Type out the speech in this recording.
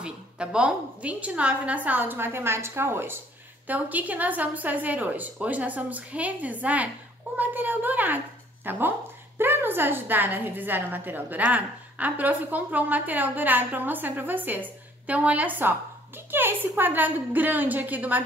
Tá bom? 29 na sala de matemática hoje. Então, o que que nós vamos fazer hoje? Hoje nós vamos revisar o material dourado, tá bom? Para nos ajudar a revisar o material dourado, a prof comprou um material dourado para mostrar para vocês. Então, olha só, o que que é esse quadrado grande aqui do material?